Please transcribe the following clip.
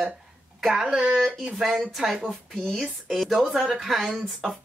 gala event type of piece. Those are the kinds of